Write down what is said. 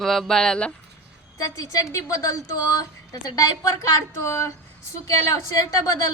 बाळाला? त्याची चड्डी बदलतो, त्याचं डायपर काढतो, सुक्याला शर्ट बदल.